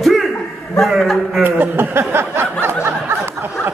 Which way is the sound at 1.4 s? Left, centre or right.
Right.